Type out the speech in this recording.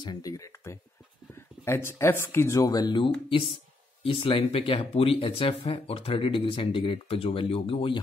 Centigrade पे। HF की जो वैल्यू इस लाइन पे क्या है, पूरी HF है, और 30 डिग्री सेंटीग्रेड पे जो वैल्यू होगी वो।